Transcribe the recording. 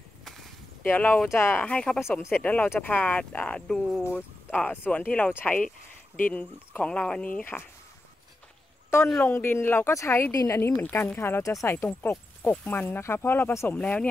เดี๋ยวเราจะให้เขาผสมเสร็จแล้วเราจะพาดู สวนที่เราใช้ดินของเราอันนี้ค่ะ ต้นลงดินเราก็ใช้ดินอันนี้เหมือนกันค่ะเราจะใส่ตรงกกมันนะคะเพราะเราผสมแล้วเนี่ย